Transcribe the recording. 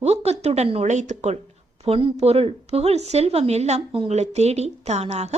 ஊக்கத்துடன் உழைத்துக்கொள். பொன், பொருள், புகழ், செல்வம் எல்லாம் உங்களை தேடி தானாக.